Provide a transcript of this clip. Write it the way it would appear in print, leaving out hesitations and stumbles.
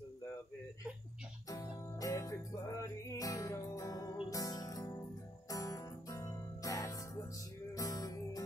Love it. Everybody knows that's what you need.